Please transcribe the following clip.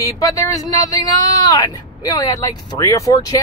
But there is nothing on. We only had like 3 or 4 channels.